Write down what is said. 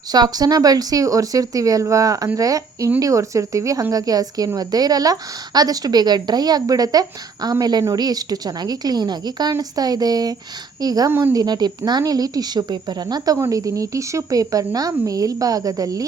ಸಾಕ್ಸನ್ನು ಬಳಸಿ ಒರೆಸಿರ್ತೀವಿ ಅಲ್ವಾ, ಅಂದರೆ ಹಿಂಡಿ ಒರೆಸಿರ್ತೀವಿ, ಹಾಗಾಗಿ ಹಾಸಿಗೆ ಏನು ಒದ್ದೆ ಇರಲ್ಲ, ಆದಷ್ಟು ಬೇಗ ಡ್ರೈ ಆಗಿಬಿಡುತ್ತೆ. ಆಮೇಲೆ ನೋಡಿ ಎಷ್ಟು ಚೆನ್ನಾಗಿ ಕ್ಲೀನಾಗಿ ಕಾಣಿಸ್ತಾ ಇದೆ. ಈಗ ಮುಂದಿನ ಟಿಪ್, ನಾನಿಲ್ಲಿ ಟಿಶ್ಯೂ ಪೇಪರನ್ನು ತೊಗೊಂಡಿದ್ದೀನಿ. ಟಿಶ್ಯೂ ಪೇಪರ್ನ ಮೇಲ್ಭಾಗದಲ್ಲಿ.